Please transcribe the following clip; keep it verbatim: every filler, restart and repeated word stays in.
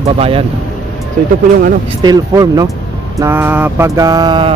Kababayan. So ito po yung ano, steel form, no, na pag uh,